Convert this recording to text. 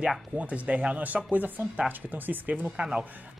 Criar conta de 10 reais, não, é só coisa fantástica. Então se inscreva no canal.